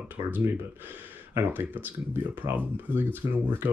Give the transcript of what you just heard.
Towards me, but I don't think that's going to be a problem. I think it's going to work out.